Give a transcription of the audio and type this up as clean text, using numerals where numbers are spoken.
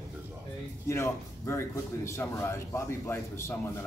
You know, very quickly to summarize, Bobby Blythe was someone that